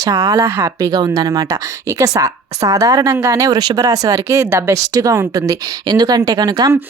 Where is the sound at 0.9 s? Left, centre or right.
Right.